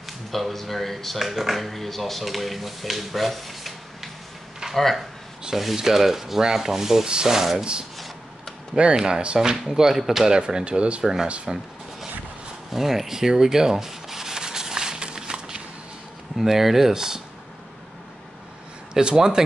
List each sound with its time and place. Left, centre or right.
0.3 s speech: centre
5.8 s speech: centre
8.7 s speech: right
10.3 s speech: centre
10.6 s speech: right
11.4 s a sound: centre
12.7 s rub: centre
16.3 s speech: centre
18.9 s speech: centre